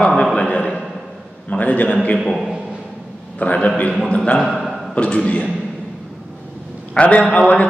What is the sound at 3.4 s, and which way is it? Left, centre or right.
A man's voice, left.